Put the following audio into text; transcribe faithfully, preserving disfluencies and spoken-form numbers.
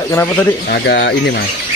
Kenapa tadi? Agak ini, Mas.